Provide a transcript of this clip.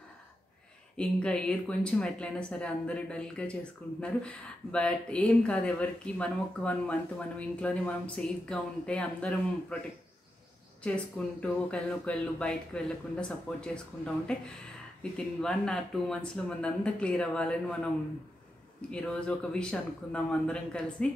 ఇంకా ఇయర్ కొంచెం ఎట్లయినా సరే అందరూ డల్గా చేసుకుంటున్నారు. బట్ ఏం కాదు ఎవరికి, మనం ఒక 1 మంత్ మనం ఇంట్లోనే మనం సేఫ్గా ఉంటే, అందరం ప్రొటెక్ట్ చేసుకుంటూ ఒకళ్ళనొకళ్ళు బయటకు వెళ్ళకుండా సపోర్ట్ చేసుకుంటూ ఉంటే with in 1 or 2 మంత్స్లో మనంతా క్లియర్ అవ్వాలని మనం ఈరోజు ఒక విష్ అనుకుందాం అందరం కలిసి.